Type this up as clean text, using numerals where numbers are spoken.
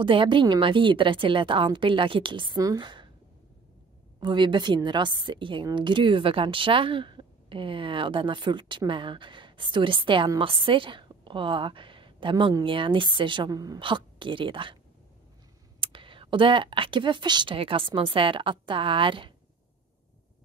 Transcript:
Og det bringer meg videre til et annet bilde av Kittelsen, hvor vi befinner oss i en gruve, kanskje, og den er fullt med store stenmasser, og det er mange nisser som hakker i det. Og det er ikke ved første øyekast man ser at det er.